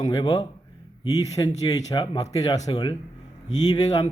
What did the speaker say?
웨버 20cm의 막대 자석을 200A.